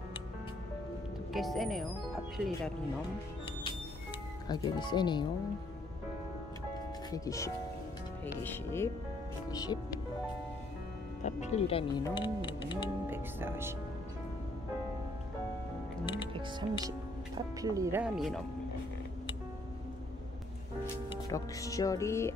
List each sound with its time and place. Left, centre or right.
1.3 s speech: centre
4.5 s speech: centre
7.1 s speech: centre
11.2 s speech: left
13.1 s speech: centre
16.3 s speech: centre
20.8 s speech: centre